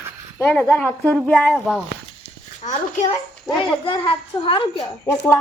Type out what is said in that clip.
3700 રૂપિયા આવ્યો ભાવ. સારું કહેવાય, 3700 સારું કહેવાય. 1 લાખ.